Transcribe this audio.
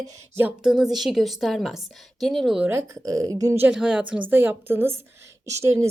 Yaptığınız işi göstermez. Genel olarak güncel hayatınızda yaptığınız işleriniz.